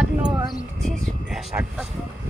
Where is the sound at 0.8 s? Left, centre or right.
Centre.